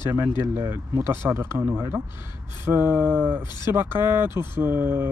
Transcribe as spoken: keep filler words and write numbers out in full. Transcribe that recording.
الثمن ديال المتسابقين وهذا في في السباقات وفي.